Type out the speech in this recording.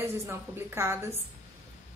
Teses não publicadas.